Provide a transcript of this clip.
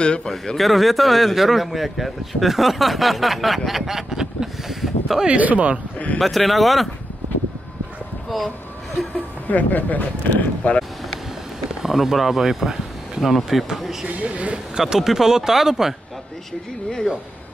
Ver, pai. Quero ver também, quero ver. Minha mulher quieta, tipo. Então é isso, mano. Vai treinar agora? Vou. Olha o brabo aí, pai. Pinando pipa. Catou pipa lotado, pai. Catei cheio de linha aí, ó.